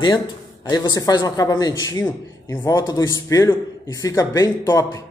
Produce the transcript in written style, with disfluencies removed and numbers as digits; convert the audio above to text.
Dentro, aí você faz um acabamentinho em volta do espelho e fica bem top.